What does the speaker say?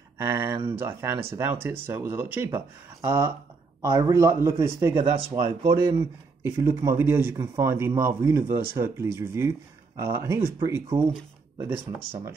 And I found this without it, so it was a lot cheaper. I really like the look of this figure, that's why I got him. If you look at my videos, you can find the Marvel Universe Hercules review, and he was pretty cool, but this one looks so much